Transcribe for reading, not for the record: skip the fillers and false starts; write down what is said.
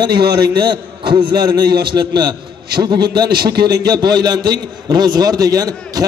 Yoringni ko'zlarini yoshlatma. Shu bugundan shu kelinga boylanding, ro'zg'or degan.